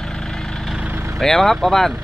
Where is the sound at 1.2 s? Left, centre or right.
Centre.